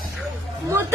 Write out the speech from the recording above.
Moto.